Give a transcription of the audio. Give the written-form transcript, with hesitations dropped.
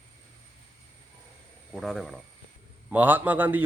കൂടാതെ വേണം. മഹാത്മാഗാന്ധി.